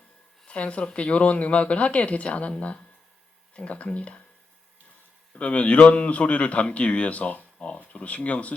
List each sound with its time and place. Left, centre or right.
0.4 s a man's voice: left
5.4 s a man's voice: left